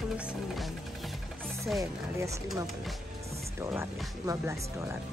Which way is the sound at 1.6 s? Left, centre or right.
Centre.